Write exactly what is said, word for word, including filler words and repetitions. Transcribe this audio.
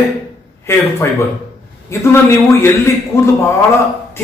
Hair fibre. ಇದನ್ನ ನೀವು ಎಲ್ಲಿ ಕೂದಲು ಬಹಳ.